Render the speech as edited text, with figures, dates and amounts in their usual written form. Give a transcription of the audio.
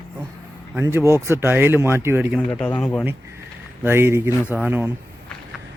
5 box tile മാറ്റി മേടിക്കണം കേട്ടോ, അതാണ് പണി. ഇതായി ഇരിക്കുന്ന സാധനമാണ്.